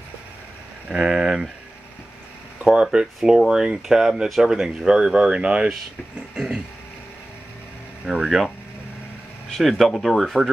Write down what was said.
And carpet, flooring, cabinets, everything's very, very nice. There we go. See a double door refrigerator.